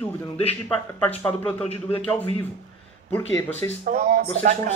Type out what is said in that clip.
Dúvida. Não deixe de participar do plantão de dúvida aqui ao vivo. Porque vocês vão